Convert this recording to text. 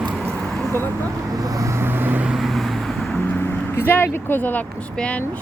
Kozalak var mı? Güzel bir kozalakmış, beğenmiş.